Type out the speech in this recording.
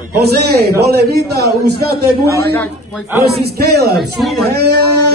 Jose Bolivita Uzcategui versus Caleb Sweethead.